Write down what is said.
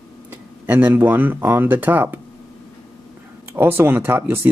And then one on the top. Also on the top, you'll see